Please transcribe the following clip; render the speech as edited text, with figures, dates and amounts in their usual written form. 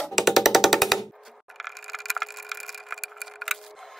(no speech)